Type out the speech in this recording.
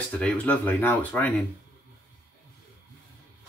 Yesterday it was lovely, now it's raining.